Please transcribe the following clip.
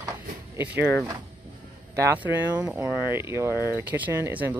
If your bathroom or your kitchen is in